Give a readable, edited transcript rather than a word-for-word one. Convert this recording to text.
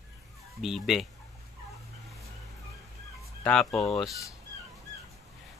Bibe. Tapos,